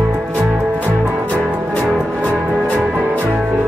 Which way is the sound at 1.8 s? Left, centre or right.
Centre.